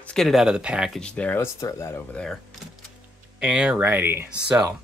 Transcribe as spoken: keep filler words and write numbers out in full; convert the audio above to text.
Let's get it out of the package there. Let's throw that over there. Alrighty, so.